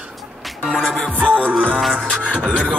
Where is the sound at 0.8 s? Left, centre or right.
Centre.